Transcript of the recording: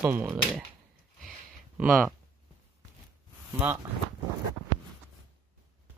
と思うので。まあ。まあ。